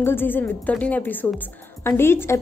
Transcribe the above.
Single season with 13 episodes, and each